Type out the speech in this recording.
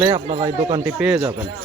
আপনারা এই দোকানটি পেয়ে যাবেন।